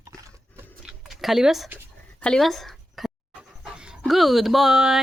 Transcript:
खाली बस, खाली बस. Good boy.